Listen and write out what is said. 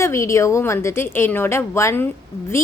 இந்த வீடியோவும் வந்துட்டு என்னோட 1 வீக்.